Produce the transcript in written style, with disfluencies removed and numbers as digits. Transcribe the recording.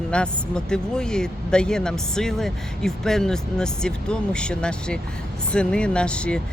Нас мотивує, дає нам сили і впевненості в тому, що наші сини, наші